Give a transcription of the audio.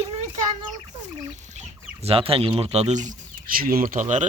20 tane olsun mu? Zaten yumurtladığı şu yumurtaları.